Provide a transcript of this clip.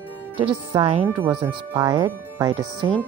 The design was inspired by the St.